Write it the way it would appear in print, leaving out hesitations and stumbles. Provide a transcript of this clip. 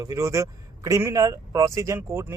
વિરુદ્ધ criminal procedure કોડની.